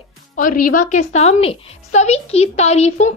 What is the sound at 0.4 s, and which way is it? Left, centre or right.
A woman's voice, left.